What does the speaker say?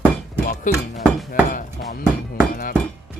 หัวครึ่งนะครับแล้วก็หอมหนึ่งหัวนะครับ